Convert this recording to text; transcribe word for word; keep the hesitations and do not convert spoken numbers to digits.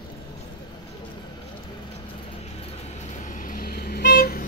(no speech)